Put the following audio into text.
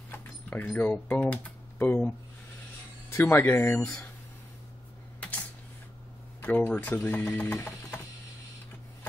I can go boom, boom, to my games. Go over to the